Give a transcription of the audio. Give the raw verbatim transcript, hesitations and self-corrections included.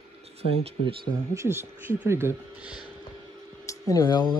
It's faint, but it's there, which is, which is pretty good. Anyway, I'll.